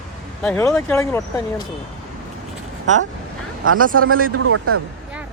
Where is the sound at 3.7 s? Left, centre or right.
Right.